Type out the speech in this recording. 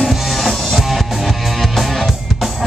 (no speech)